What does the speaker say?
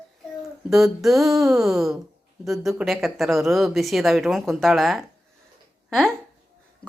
ದುಡ್ಡು ದುಡ್ಡು ಕುಡಿಯಕತ್ತಾರ ಅವರು. ಬಿಸಿ ಇದಾವೆ, ಇಟ್ಕೊಂಡು ಕುಂತಾಳ. ಹಾಂ.